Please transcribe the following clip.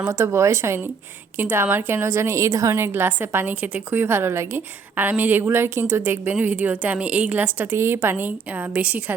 মতো বয়স হয়নি, কিন্তু আমার কেন জানি এই ধরনের গ্লাসে পানি খেতে খুবই ভালো লাগে। আর আমি রেগুলার কিন্তু দেখবেন ভিডিওতে আমি এই গ্লাসটাতেই পানি বেশি খাচ্ছি।